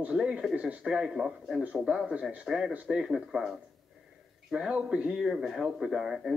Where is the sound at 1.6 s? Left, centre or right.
Right.